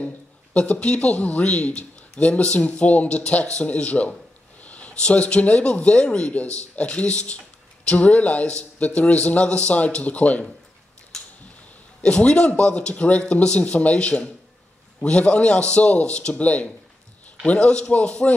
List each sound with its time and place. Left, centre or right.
0.0 s speech: left
12.0 s speech: centre